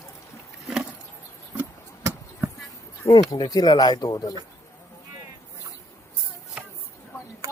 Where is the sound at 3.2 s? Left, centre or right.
Left.